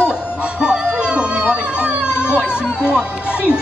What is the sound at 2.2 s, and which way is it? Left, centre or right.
Music, centre.